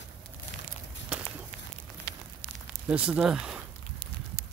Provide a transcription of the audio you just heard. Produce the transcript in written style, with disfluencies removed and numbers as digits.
This is the